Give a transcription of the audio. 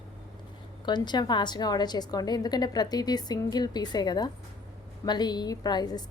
కొంచెం ఫాస్ట్గా ఆర్డర్ చేసుకోండి, ఎందుకంటే ప్రతిదీ సింగిల్ పీసే కదా. మళ్ళీ ఈ ప్రైజెస్.